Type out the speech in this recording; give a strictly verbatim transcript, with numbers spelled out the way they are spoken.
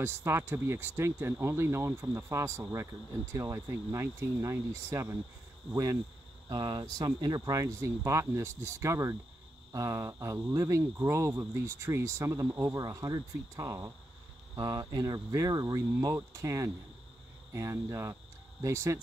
Was thought to be extinct and only known from the fossil record until I think nineteen ninety-seven, when uh, some enterprising botanist discovered uh, a living grove of these trees, some of them over a hundred feet tall, uh, in a very remote canyon. And uh, they sent